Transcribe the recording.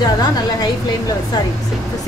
தான் நல்லா ஹை ஃப்ளேமில், சாரி.